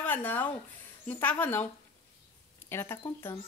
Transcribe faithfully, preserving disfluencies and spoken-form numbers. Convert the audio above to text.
Não, não tava não. Ela tá contando.